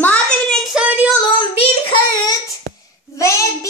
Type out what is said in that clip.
Malzemeleri söylüyorum. Bir kağıt ve